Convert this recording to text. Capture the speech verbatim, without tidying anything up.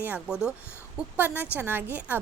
ಆಗ್ಬೋದು. ಉಪ್ಪನ್ನು ಚೆನ್ನಾಗಿ.